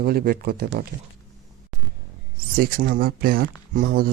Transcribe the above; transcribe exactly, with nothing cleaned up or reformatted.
Bat করতে পারে। Six number player Mahmudul.